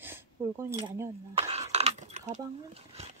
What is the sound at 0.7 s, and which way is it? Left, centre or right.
Clink, centre.